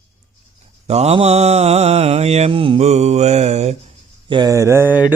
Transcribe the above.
ರಾಮ ಎಂಬುವ ಎರಡು.